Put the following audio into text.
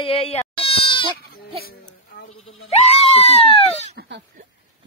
Iya.